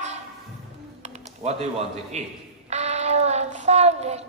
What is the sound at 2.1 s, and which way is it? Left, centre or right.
Speech, right.